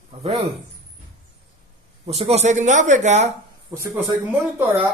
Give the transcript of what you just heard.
Tá vendo? Você consegue navegar, você consegue monitorar.